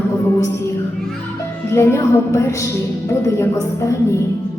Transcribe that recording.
Усіх. Для нього перший буде як останній.